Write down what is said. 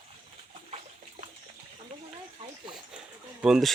বন্ধু।